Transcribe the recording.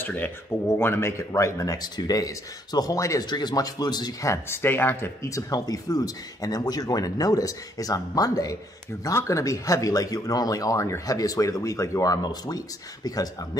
Yesterday, but we're going to make it right in the next 2 days. So the whole idea is drink as much fluids as you can, stay active, eat some healthy foods, and then what you're going to notice is on Monday, you're not going to be heavy like you normally are on your heaviest weight of the week like you are on most weeks, because on